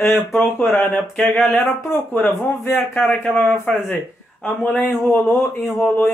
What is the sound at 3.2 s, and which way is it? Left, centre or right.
Speech, left.